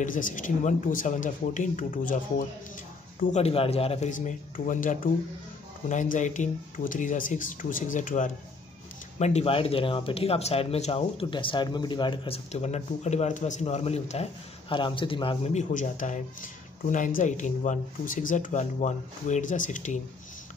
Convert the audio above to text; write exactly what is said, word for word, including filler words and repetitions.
Eight ज़ा sixteen one, two seven ज़ा fourteen, to to ज़ा फोर। टू का डिवाइड जा रहा है फिर इसमें, टू वन ज़ा to, to nine ज़ा eighteen, to three ज़ा six, to six ज़ा ट्वेल्व। मैं डिवाइड दे रहा हूँ यहाँ पे, ठीक है। आप साइड में चाहो तो साइड में भी डिवाइड कर सकते हो, वरना टू का डिवाइड तो वैसे नॉर्मली होता है, आराम से दिमाग में भी हो जाता है। टू नाइन ज़ा eighteen one, to six ज़ा twelve one, to eight ज़ा सिक्सटीन।